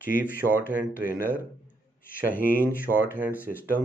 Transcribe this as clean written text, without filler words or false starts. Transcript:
Chief Shorthand Trainer, Shaheen Shorthand System.